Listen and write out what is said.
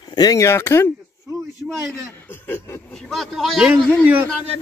Eng yaqin. Suv ichmaydi. Benzin yo'q.